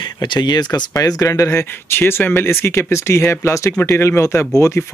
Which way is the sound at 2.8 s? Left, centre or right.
Left.